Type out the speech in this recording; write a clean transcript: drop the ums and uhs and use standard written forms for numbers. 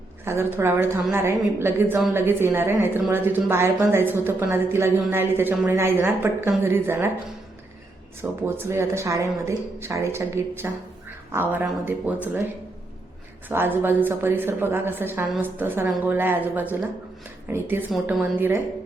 सागर थोडा वेळ थांबणार आहे, मी लगेच जाऊन लगेच येणार आहे. नाहीतर मला तिथून बाहेर पण जायचं होतं, पण आता तिला घेऊन नाही आली, त्याच्यामुळे नाही जाणार, पटकन घरीच जाणार. सो पोचलोय आता शाळेमध्ये, शाळेच्या गेटच्या आवारामध्ये पोचलोय. सो आजूबाजूचा परिसर बघा कसा छान मस्त असा रंगवला आहे आजूबाजूला आणि इथेच मोठं मंदिर आहे.